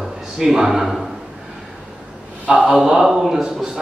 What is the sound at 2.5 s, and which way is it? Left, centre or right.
Speech, right.